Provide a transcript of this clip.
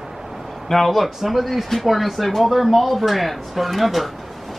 Now look, some of these people are going to say, well, they're mall brands. But remember,